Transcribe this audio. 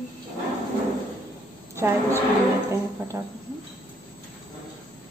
चाय भी छान लेते हैं फटाफट।